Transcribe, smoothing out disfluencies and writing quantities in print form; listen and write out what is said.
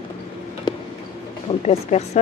Comme pèse personne.